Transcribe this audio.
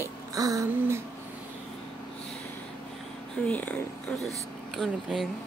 I mean, I'm just going to bed.